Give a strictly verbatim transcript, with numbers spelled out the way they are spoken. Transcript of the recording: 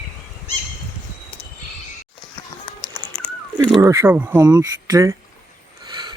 এগুলো সব হোমস্টে।